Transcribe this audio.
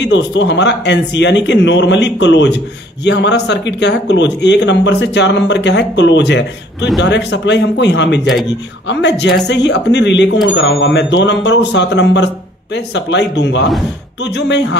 दोस्तों हमारा एनसी यानी कि नॉर्मली क्लोज, ये हमारा सर्किट क्या है, क्लोज। 1 नंबर से 4 नंबर क्या है, क्लोज है, तो डायरेक्ट सप्लाई हमको यहां मिल जाएगी। अब मैं जैसे ही अपनी रिले को ऑन कराऊंगा, मैं 2 नंबर और 7 नंबर पे सप्लाई दूंगा, तो जो मैं यहां